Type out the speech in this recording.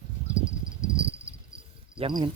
ยังไม่เห็น